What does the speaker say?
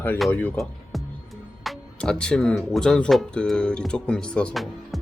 할 여유가 아침 오전 수업들이 조금 있어서.